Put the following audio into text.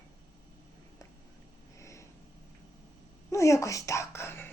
Ну, якось так.